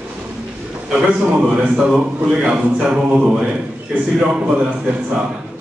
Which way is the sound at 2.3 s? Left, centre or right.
Centre.